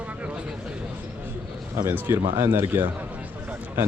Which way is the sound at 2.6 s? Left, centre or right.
Right.